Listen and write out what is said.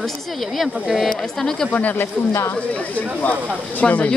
A ver si se oye bien, porque a esta no hay que ponerle funda cuando